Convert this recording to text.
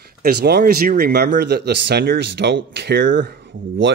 As long as you remember that the senders don't care what